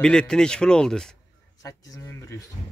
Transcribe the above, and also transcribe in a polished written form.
Biletni nechi pul oldingiz? 8100.